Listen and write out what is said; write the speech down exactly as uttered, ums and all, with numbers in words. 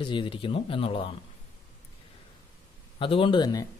ചെയ്തിരിക്കുന്നു എന്നുള്ളതാണ്. അതുകൊണ്ട് തന്നെ.